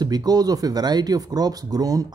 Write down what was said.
Because of a variety of crops grown.